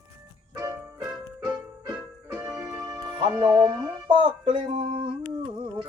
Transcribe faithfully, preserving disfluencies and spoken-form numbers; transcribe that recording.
ขนมป้ากลิ่ม